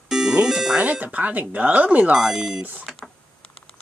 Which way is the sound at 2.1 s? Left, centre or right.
Centre.